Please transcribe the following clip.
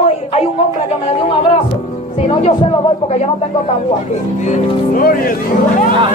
Hoy hay un hombre que me dio un abrazo. Si no, yo se lo doy porque yo no tengo tabú aquí. Gloria a Dios.